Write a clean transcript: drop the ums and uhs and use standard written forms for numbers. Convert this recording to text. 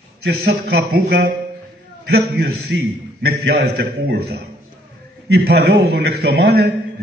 Që sot ka Puka plot mirësi me fjalë të urta. I palodhur në këto male.